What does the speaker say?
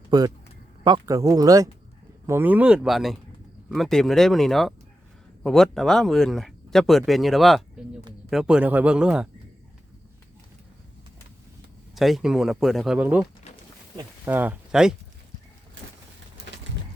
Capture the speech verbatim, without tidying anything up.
เปิดป๊อกกะหุ่งเลย บ่มีมืดบาดนี่ มันเต็มเลยได้มื้อนี้เนาะ บ่เบิดแต่ว่ามื้ออื่นน่ะจะเปิดเป็นอยู่แต่ว่า เป็นอยู่เป็นอยู่ เดี๋ยวเปิดให้ข่อยเบิ่งดูฮะ ใช้นี่หมู่น่ะเปิดให้ข่อยเบิ่งดู อ่าใช้